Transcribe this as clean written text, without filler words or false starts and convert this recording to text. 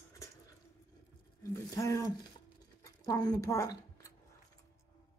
And potato falling apart.